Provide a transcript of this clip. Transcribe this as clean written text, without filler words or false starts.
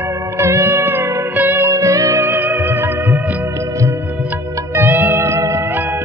(no speech)